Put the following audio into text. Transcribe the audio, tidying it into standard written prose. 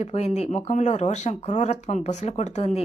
పోయింది. ముఖంలో రోషం, క్రూరత్వం బుసలు కొడుతుంది.